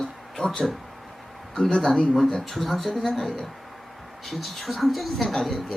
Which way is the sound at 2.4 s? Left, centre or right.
Centre.